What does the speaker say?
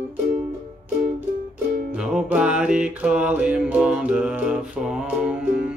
Nobody call him on the phone.